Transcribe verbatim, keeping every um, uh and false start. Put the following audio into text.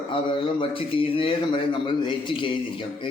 ആ വെള്ളം വറ്റി തീരുന്നേരം വരെ നമ്മൾ വെയിറ്റ് ചെയ്തിരിക്കണം.